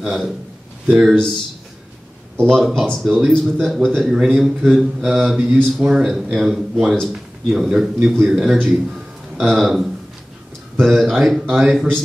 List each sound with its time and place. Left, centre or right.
0.0 s speech: centre
1.1 s speech: centre
2.4 s speech: centre